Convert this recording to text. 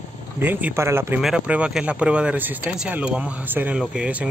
Bien, y para la primera prueba, que es la prueba de resistencia, lo vamos a hacer en lo que es en